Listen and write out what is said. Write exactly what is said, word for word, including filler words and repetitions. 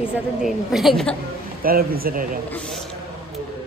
पैसा तो देना पड़ेगा। तारा पैसा रहेगा।